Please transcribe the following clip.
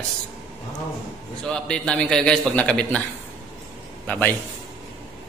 So update namin kayo guys pag nakabit na. Bye bye.